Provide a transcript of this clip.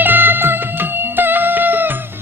(no speech)